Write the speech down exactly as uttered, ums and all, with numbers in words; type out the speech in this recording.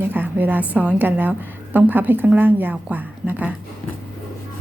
เนี่ยค่ะเวลาซ้อนกันแล้วต้องพับให้ข้างล่างยาวกว่านะคะ